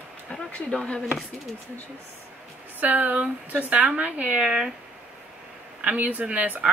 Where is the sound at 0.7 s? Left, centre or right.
Centre.